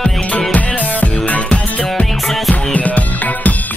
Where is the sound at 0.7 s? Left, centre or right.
Left.